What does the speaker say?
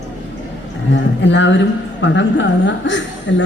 എല്ലാവരും പടം കാണുക.